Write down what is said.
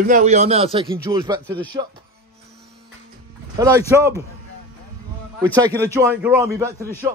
Now we are now taking George back to the shop. Hello, Tom. We're taking a giant gourami back to the shop.